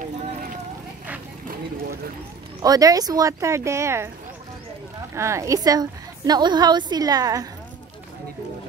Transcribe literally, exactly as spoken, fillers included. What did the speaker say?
I need water. Oh, there is water there. Ah, isa, nauhaw sila. I need water.